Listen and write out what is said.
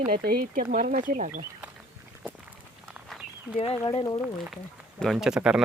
नाही तर हे इतक्यात मरणाची लागा. देव्या गाड्या ओढू होय काय. लोणच्याचा.